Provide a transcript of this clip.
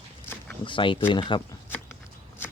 ใส่ตัวนะครับ